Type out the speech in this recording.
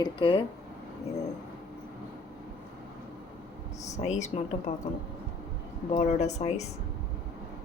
இருக்குது. இது சைஸ் மட்டும் பார்க்கணும், பாலோட சைஸ்.